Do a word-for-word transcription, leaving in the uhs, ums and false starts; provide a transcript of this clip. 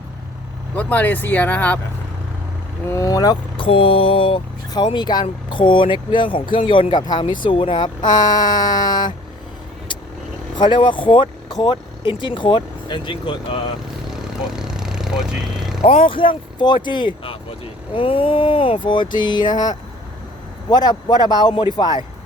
รถมาเลเซียนะครับ โอ้แล้ว co เขามีการ co ในเรื่องของเครื่องยนต์กับทางมิตซูนะครับ อ่าเขาเรียกว่า code code engine code Engine code uh four 4G อ๋อ เครื่อง โฟร์จี Ah, โฟร์จี โอ้ โฟร์จี นะฮะ What ab- what about modify?